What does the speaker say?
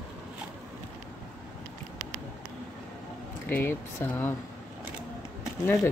கிரேப்ஸா? என்னது?